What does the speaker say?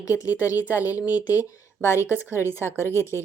घेतली तरी चालेल. मी इथे बारीकच खडी साखर घेतलेली.